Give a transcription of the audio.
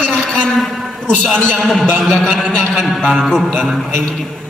Diperkirakan perusahaan yang membanggakan ini akan bangkrut dan pailit.